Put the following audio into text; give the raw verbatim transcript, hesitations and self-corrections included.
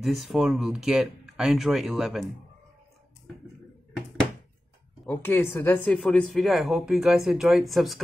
This phone will get Android eleven. Okay, so that's it for this video. I hope you guys enjoyed. Subscribe.